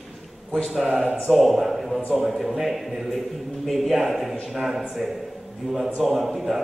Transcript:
Questa zona è una zona che non è nelle immediate vicinanze di una zona abitata.